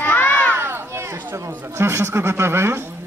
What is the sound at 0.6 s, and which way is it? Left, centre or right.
Speech, right.